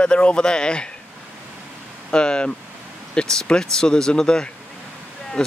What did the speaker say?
Further over there, it splits, so there's another.